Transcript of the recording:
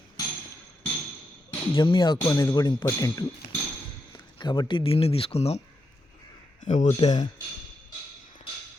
జమ్మి ఆకు అనేది కూడా ఇంపార్టెంట్ కాబట్టి దీన్ని తీసుకుందాం. లేకపోతే.